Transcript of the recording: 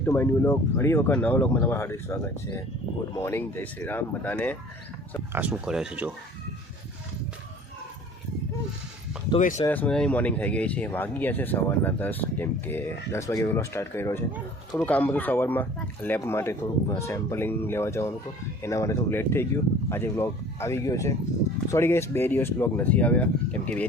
To my new vlog. ફરી વખત નવો વ્લોગમાં તમારું હાર્દિક સ્વાગત છે. ગુડ મોર્નિંગ, જય શ્રી રામ બધાને. આ શું કરે છે જો? તો કઈ સરસ મજાની મોર્નિંગ થઈ ગઈ છે. વાગી ગયા છે સવારના 10, કેમ કે 10 વાગે વ્લોગ સ્ટાર્ટ કર્યો છે. થોડું કામ હતું સવારમાં, લેબ માટે થોડુંક સેમ્પલિંગ લેવા જવાનું હતું, એના માટે થોડું લેટ થઈ ગયું. આજે વ્લોગ આવી ગયો છે. સોરી ગઈસ, 2 દિવસ વ્લોગ નથી આવ્યા, કેમ કે બે